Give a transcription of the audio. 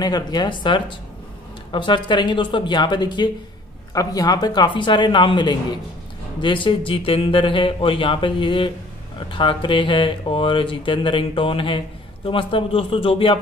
कर दिया है सर्च। अब सर्च करेंगे दोस्तों, अब यहाँ पे देखिए, अब यहाँ पे काफ़ी सारे नाम मिलेंगे, जैसे जितेंद्र है और यहाँ पे ये ठाकरे है और जितेंद्र रिंगटोन है। तो मतलब दोस्तों जो भी आप